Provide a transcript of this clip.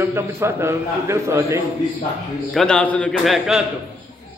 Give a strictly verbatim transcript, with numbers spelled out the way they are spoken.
Não tá muito fácil não, deu sorte, hein? Canal, no recanto.